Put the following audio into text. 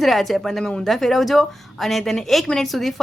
રહ્યા છે, પણ તમે ઊંધા ફેરવજો અને તેને 1 મિનિટ સુધી.